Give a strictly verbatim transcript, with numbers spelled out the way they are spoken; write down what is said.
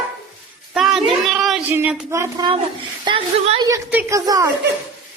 Та, день народження, тепер треба. Так, давай, як ти казав.